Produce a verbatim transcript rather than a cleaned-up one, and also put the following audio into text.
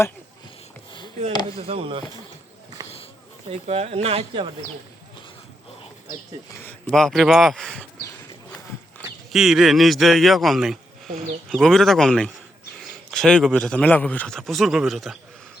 কি জানি হইতে যাবো না এই কয়- না আচ্ছা, আবার দেখি আচ্ছা। বাপ রে বাপ, কি রে, নিচ দিয়ে গিয়া কম নেই, গভীরতা কম নেই, সেই গভীরতা, মেলা গভীরতা, প্রচুর গভীরতা।